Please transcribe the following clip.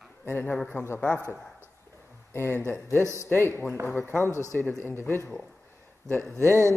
And it never comes up after that. And that this state, when it overcomes the state of the individual, that then